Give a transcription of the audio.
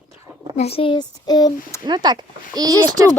Znaczy jest. No tak. I jeszcze Jest próba.